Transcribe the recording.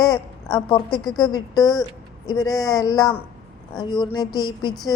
പുറത്തേക്കൊക്കെ വിട്ട് ഇവരെ എല്ലാം യൂറിനേറ്റ് ചെയ്യിപ്പിച്ച്.